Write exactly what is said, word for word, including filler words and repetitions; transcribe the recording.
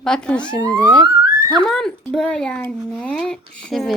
Bakın şimdi. Tamam. Böyle anne. Şöyle. Evet.